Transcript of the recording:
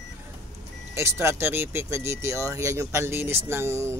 Extra terrific na GTO. Yan yung panlinis ng